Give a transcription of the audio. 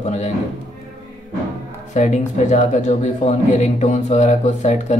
Open हो जाएंगे। Settings पे जाकर जो भी फ़ोन के रिंगटोन्स वगैरह को सेट करना।